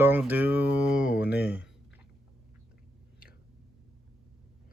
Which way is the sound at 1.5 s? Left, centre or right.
Centre.